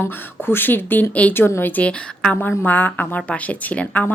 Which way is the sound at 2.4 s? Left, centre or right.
Left.